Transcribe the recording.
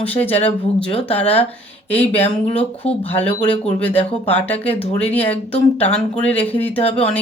সমস্যায় যারা ভুগছো তারা এই ব্যায়ামগুলো খুব ভালো করে করবে। দেখো পাটাকে ধরে নিয়ে একদম টান করে রেখে দিতে হবে। অনেক।